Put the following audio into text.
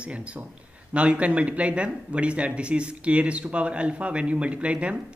And so on. Now you can multiply them. What is that? This is k raised to power alpha. When you multiply them,